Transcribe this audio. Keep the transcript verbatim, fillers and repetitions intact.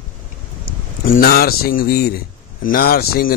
नार सिंह वीर, नार सिंह।